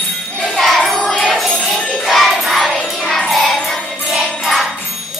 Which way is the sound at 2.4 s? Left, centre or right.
Centre.